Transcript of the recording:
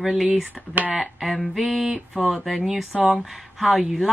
Released their MV for their new song, How You.